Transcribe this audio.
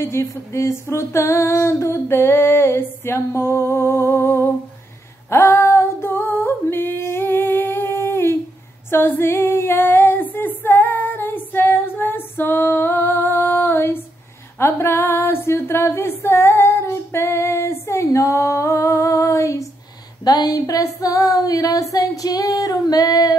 Desfrutando desse amor. Ao dormir sozinha esse ser em seus lençóis, abrace o travesseiro e pense em nós. Da impressão irá sentir o meu.